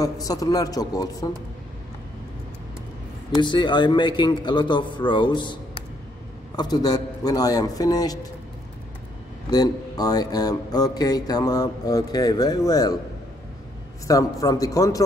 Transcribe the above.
Satırlar çok olsun. You see, I am making a lot of rows. After that, when I am finished, then I am okay, tamam, okay, very well. From the control.